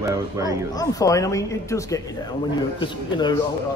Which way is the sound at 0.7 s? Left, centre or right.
Centre.